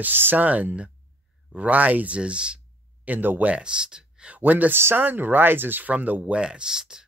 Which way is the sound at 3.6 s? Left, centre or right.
Right.